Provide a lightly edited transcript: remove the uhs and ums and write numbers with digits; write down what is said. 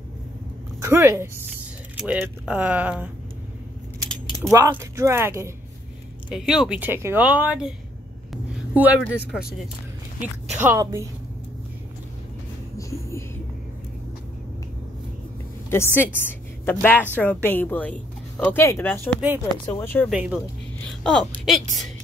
Chris with Rock Dragon. And he'll be taking on whoever this person is. You can call me the Six, the Master of Beyblade. Okay, the Master of Beyblade. So what's your Beyblade? Oh, it's